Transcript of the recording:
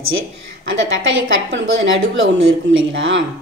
அந்த தக்காளியை கட் பண்ணும்போது நடுவில் ஒன்று இருக்கும் இல்லைங்களா?